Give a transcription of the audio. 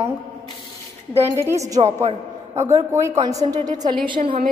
Then that is dropper. अगर कोई concentrated solution हमें